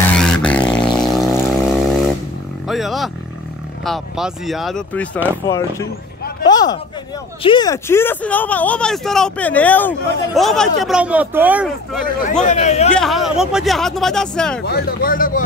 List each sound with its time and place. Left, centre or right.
0.1 s a sound: centre
1.1 s vehicle: centre
2.7 s roaring cats: centre
3.8 s speech: centre
6.4 s a sound: centre
7.4 s speech: centre
12.4 s speech: left
12.9 s speech: centre
14.6 s speech: left